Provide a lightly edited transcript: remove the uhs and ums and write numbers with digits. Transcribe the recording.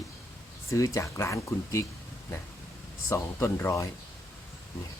ซื้อจากร้านคุณกิ๊กนะ2 ต้นร้อย เนี่ย